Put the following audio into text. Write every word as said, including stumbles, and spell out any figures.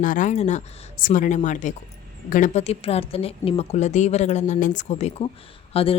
ನಾರಾಯಣನ ಸ್ಮರಣೆ ಮಾಡಬೇಕು. ಗಣಪತಿ ಪ್ರಾರ್ಥನೆ, ನಿಮ್ಮ ಕುಲದೇವರುಗಳನ್ನು ನೆನೆಸ್ಕೋಬೇಕು. ಅದರ.